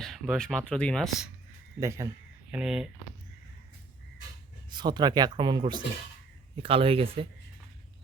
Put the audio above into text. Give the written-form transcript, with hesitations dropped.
বয়স মাত্র 2 মাস। দেখেন এখানে ছত্রাকে আক্রমণ করছে, কালো হয়ে গেছে।